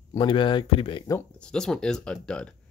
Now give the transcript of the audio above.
Moneybag, pity bag. Nope, this one is a dud.